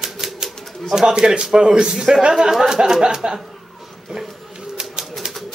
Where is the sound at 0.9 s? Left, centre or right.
Right.